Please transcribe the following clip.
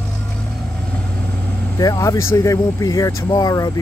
Obviously, they won't be here tomorrow.